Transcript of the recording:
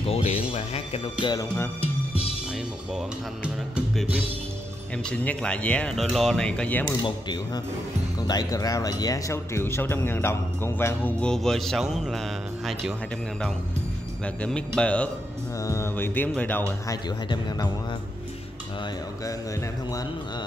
Cổ điển và hát karaoke luôn ha. Đấy, một bộ âm thanh nó cực kỳ VIP. Em xin nhắc lại giá là đôi loa này có giá 11 triệu ha. Con đẩy Crown là giá 6 triệu 600 ngàn đồng, con vang Hugo V6 là 2 triệu 200 ngàn đồng và cái mic ba ớt vị tím đôi đầu là 2 triệu 200 ngàn đồng ha. Rồi ok, người anh em thân mến.